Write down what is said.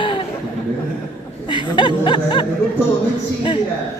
Dottore, dottore, non si.